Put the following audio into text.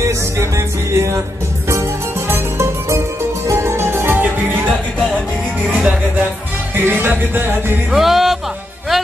Και με φιλιά. Και τυριντακ, τυριντακ, τυριντακ, τυριντακ. Όπα!